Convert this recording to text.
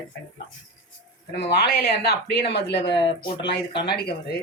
பண்ணிக்கலாம். இப்போ நம்ம வாழை இலையாக இருந்தால் அப்படியே நம்ம அதில் போட்டுடலாம். இது கண்ணாடி கவரு.